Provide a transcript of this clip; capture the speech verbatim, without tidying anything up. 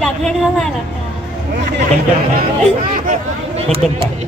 อยากให้เท่าไหร่ล่ะคะ เบิ้ลเบิ้ลไป เบิ้ลเบิ้ลไป